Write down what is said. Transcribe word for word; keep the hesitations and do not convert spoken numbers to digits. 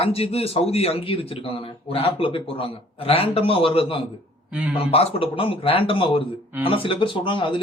அஞ்சு இது சவுதி அங்கீகரிச்சிருக்காங்கண்ணே. ஒரு ஆப்ல போய் போடுறாங்க, ரேண்டமா வர்றது தான் அது. இப்ப நம்ம பாஸ்போர்ட்டை போனா நமக்கு ரேண்டமா வருது. ஆனா சில பேர் சொல்றாங்க அதுல.